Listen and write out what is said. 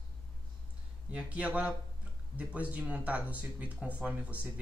E aqui agora, depois de montado o circuito conforme você vê